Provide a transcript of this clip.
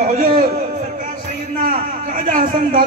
हुजूर सरकार सैयदना ख्वाजा हसन।